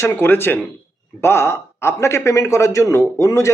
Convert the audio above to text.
করেছেন বা আপনাকে পেমেন্ট করার জন্য অন্য।